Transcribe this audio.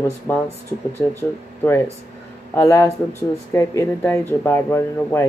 Response to potential threats allows them to escape any danger by running away.